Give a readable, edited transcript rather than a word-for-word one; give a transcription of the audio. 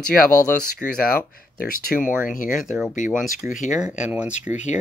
Once you have all those screws out, there's two more in here. There will be one screw here and one screw here.